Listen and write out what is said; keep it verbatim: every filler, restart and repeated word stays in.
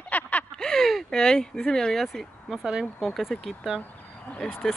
Ey, dice mi amiga si no saben con qué se quita. Este.